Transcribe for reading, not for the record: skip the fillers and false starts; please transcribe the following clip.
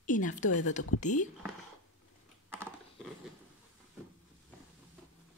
Είναι αυτό εδώ το κουτί.